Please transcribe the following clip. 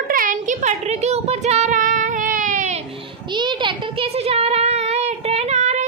Train की पटरी के ऊपर जा रहा है। ये ट्रैक्टर कैसे जा रहा है? ट्रेन आ रही।